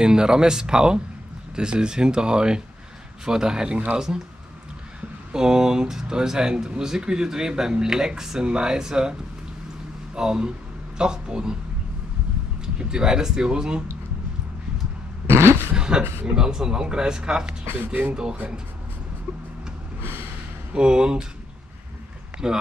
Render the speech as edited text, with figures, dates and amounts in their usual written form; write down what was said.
In Ramespau, das ist Hinterhall vor der Heiligenhausen. Und da ist ein Musikvideodreh beim Leximizer am Dachboden. Ich hab die weiteste Hosen im ganzen Landkreis gekauft für den Dach. Und ja,